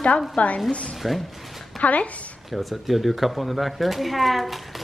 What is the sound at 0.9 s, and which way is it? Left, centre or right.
Speech, centre.